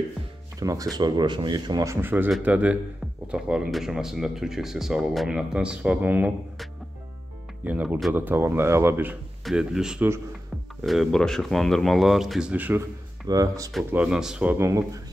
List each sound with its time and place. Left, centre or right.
0.6 s speech: centre
13.7 s speech: centre